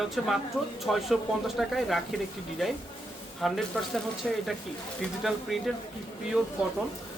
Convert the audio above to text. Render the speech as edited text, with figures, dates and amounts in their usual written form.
হচ্ছে মাত্র 650 টাকায় রাখির একটি ডিজাইন। 100% হচ্ছে এটা কি ডিজিটাল প্রিন্টের পিওর কটন।